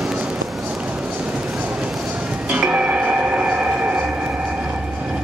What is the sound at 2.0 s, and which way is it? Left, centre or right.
Music, centre.